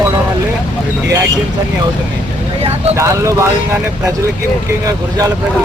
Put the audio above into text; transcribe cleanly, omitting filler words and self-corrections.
అవడం వల్లే ఈ యాక్సిడెంట్స్ అన్నీ అవుతున్నాయి. దానిలో భాగంగానే ప్రజలకి, ముఖ్యంగా గురజాల ప్రజలు.